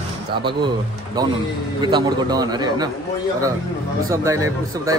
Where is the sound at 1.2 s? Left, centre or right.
Centre.